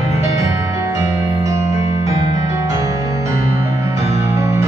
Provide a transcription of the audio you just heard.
(no speech)